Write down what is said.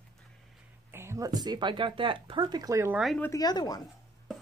And let's see if I got that perfectly aligned with the other one.